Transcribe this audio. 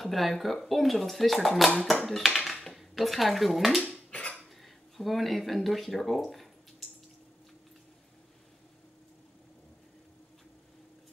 Gebruiken om ze wat frisser te maken. Dus dat ga ik doen. Gewoon even een dotje erop.